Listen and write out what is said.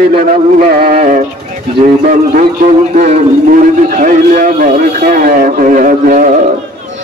আল্লাহ, যে বান্ধব বলতেন মুড়ি খাইলে আমার খাওয়া হয়ে যায়।